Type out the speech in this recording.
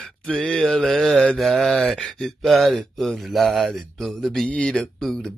Thriller night. If I was alive, it's gonna be the.